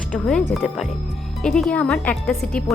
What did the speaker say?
হয়ে যেতে পারে। এদিকে আমার একটা সিটি।